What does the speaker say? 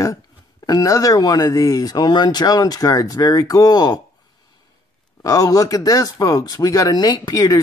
Another one of these Home Run Challenge cards. Very cool. Oh, look at this, folks. We got a Nate Peterson.